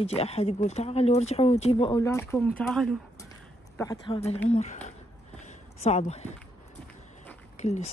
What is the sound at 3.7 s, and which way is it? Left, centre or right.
Speech, centre.